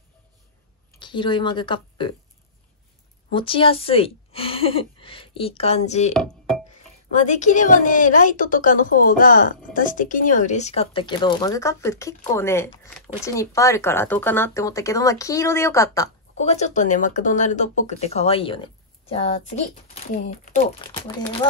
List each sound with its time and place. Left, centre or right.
0.9 s a woman's voice: centre
3.3 s speech: centre
6.1 s speech: centre
7.2 s a woman's voice: left
16.3 s speech: left